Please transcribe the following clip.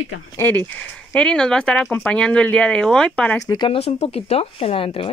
Eri. Eri nos va a estar acompañando el día de hoy para explicarnos un poquito, te la entrego.